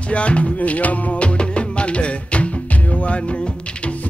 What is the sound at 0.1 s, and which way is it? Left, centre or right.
Music, left.